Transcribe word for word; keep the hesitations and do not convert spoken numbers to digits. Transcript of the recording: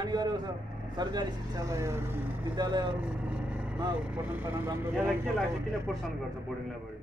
गरेको छ। सरकारी शिक्षालयहरू, विद्यालयहरूमा पठन पाठन राम्रो। यहाँलाई के लाग्छ, किन प्रोत्साहन गर्छ बोर्डिङलाई बढी?